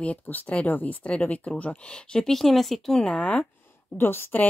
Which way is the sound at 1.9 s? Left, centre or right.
Centre.